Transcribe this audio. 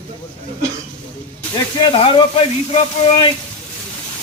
110 रुपये, 20 रुपये.